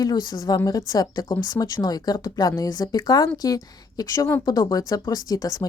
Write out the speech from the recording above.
Ділюся з вами рецептиком смачної картопляної запіканки. Якщо вам подобаються прості та смачні